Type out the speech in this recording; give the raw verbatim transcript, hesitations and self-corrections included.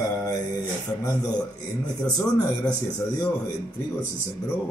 Eh, Fernando, en nuestra zona, gracias a Dios, el trigo se sembró.